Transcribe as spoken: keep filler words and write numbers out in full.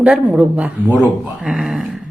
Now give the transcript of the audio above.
আর মোরব্বা। মোরব্বা। হ্যাঁ।